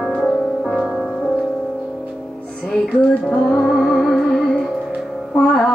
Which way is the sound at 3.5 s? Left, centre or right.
Centre.